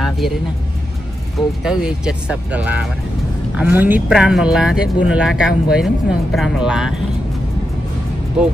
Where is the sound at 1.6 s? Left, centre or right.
Centre.